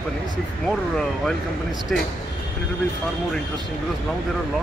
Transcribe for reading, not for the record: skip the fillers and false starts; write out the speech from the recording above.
Companies, if more oil companies take, then it will be far more interesting, because now there are a lot.